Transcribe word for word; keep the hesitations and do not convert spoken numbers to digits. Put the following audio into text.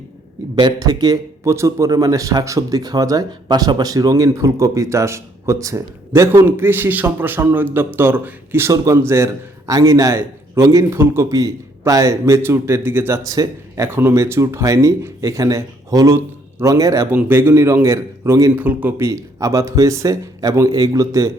Bed থেকে প্রচুর পরিমাণে শাকসবজি খাওয়া যায়, পাশাপাশি রঙিন ফুলকপি চাষ হচ্ছে। দেখুন, কৃষি সম্প্রসারণ অধিদপ্তর কিশোরগঞ্জের আঙিনায় রঙিন ফুলকপি প্রায় মেচুরটের দিকে যাচ্ছে, এখনও মেচুরট হয়নি। এখানে হলুদ রঙের এবং বেগুনি রঙের রঙিন ফুলকপি আবাদ হয়েছে এবং এগুলোতে।